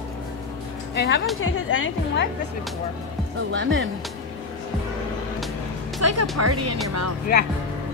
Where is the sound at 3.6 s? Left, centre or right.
Right.